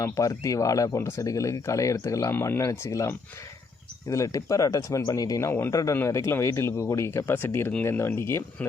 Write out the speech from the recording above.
பருத்தி, வாழை போன்ற செடிகளுக்கு களை எடுத்துக்கலாம், மண் அணைச்சிக்கலாம். இதில் டிப்பர் அட்டாச்மெண்ட் பண்ணிக்கிட்டிங்கன்னா 1.5 டன் வரைக்கும் வெயிட் இழுக்கக்கூடிய கெப்பாசிட்டி இருக்குங்க இந்த வண்டிக்கு. இந்த.